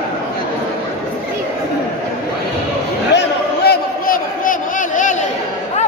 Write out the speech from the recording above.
Juguemos, juguemos, juguemos, juguemos, dale, dale.